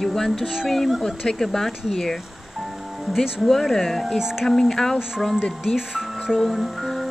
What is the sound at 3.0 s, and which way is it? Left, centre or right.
Speech, centre.